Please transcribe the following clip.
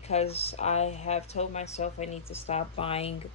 Because I have told myself I need to stop buying.